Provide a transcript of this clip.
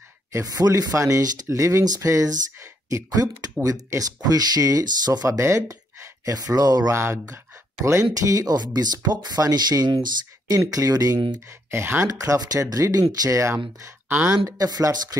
A fully furnished living space equipped with a squishy sofa bed, a floor rug, plenty of bespoke furnishings, including a handcrafted reading chair and a flat screen.